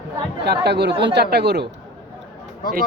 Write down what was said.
চারটা গরু, কোন চারটা গরু? এই।